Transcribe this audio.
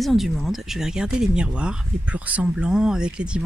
Maisons du Monde, je vais regarder les miroirs les plus ressemblants avec les dimensions.